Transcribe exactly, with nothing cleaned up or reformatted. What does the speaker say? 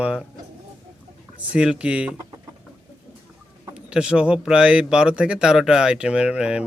Silky, এটা সহ প্রায় বারো থেকে তেরোটা আইটেমের।